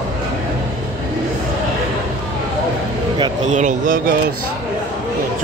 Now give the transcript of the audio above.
Got the little logos, little